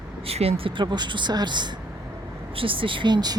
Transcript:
Święty proboszczu Sars, wszyscy święci.